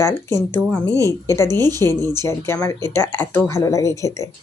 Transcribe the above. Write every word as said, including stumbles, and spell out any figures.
কিন্তু আমি এটা দিয়েই খেয়ে নিয়েছি আর কি, আমার এটা এত ভালো লাগে খেতে।